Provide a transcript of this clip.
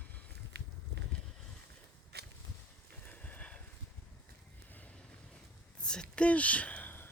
Це теж.